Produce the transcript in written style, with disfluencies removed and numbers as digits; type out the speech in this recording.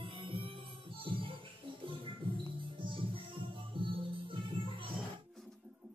(no speech)